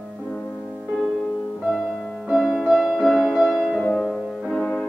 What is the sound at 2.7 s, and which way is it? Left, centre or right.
Music, centre.